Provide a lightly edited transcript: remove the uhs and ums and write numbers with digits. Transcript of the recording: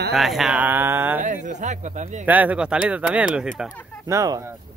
Ajá. Trae su saco también. Trae su costalito también, Lucita. No.